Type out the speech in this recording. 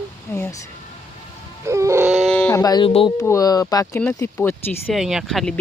અહીંયા છે. આ બાજુ બહુ પાકી નથી, પોચી છે. અહીંયા ખાલી.